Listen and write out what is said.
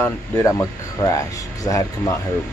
Dude, I'm a crash because I had to come out here.